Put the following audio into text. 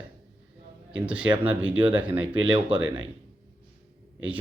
কিন্তু সে আপনার ভিডিও দেখে নাই, পেলেও করে নাই। এই।